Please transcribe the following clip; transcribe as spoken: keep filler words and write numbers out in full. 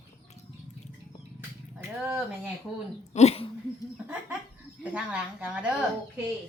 มาเด้อแม่ใหญ่คุณ ไปทางหลังกันมาเด้อ โอเค